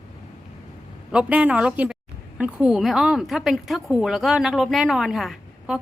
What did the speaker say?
รบแน่นอนรบกินไปมันขู่ไม่อ้อม ถ้าขู่แล้วก็นักรบแน่นอนค่ะเพราะ